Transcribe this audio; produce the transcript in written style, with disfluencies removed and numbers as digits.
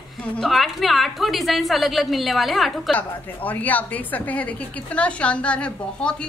तो 8 में आठों डिजाइन अलग अलग मिलने वाले हैं, आठों। क्या बात है। और ये आप देख सकते हैं, देखिए कितना शानदार है, बहुत ही।